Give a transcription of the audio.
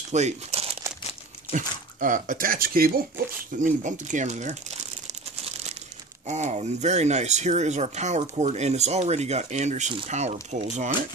Plate attach cable. Whoops, didn't mean to bump the camera there. Oh, very nice. Here is our power cord, and it's already got Anderson power poles on it.